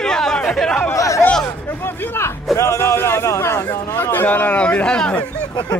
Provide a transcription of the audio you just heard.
Eu vou virar. Não, não, não, não, não, não, não, não, não, não, virar não.